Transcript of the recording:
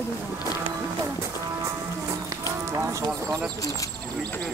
Dans la.